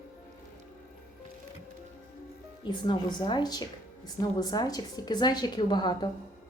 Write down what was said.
І знову зайчик, і знову зайчик, стільки зайчиків багато.